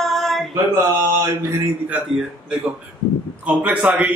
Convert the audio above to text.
Bye bye. मुझे नहीं दिखाती है, देखो कॉम्प्लेक्स आ गई।